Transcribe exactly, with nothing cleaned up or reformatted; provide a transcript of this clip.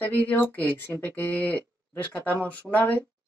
Este vídeo que siempre que rescatamos un ave,